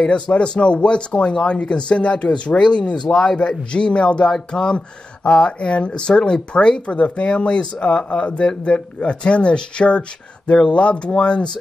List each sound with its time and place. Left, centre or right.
0.0 s speech: left
4.3 s speech: left